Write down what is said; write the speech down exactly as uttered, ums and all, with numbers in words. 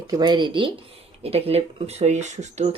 একেবারে রেডি। এটা খেলে শরীর সুস্থ।